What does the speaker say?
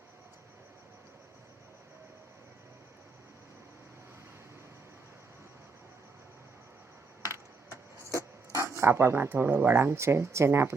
કાપડમાં થોડો વળાંક છે, જેને આપણે